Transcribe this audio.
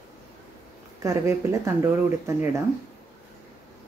കറിവേപ്പില തണ്ടോടുകൂടി തന്നെ ഇടാം.